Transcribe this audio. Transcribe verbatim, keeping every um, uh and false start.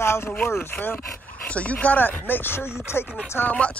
Thousand words, fam. So you gotta make sure you taking the time out.